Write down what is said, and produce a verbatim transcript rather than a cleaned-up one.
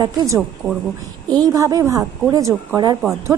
যোগ করব। এইভাবে ভাগ করে যোগ করার পদ্ধতি।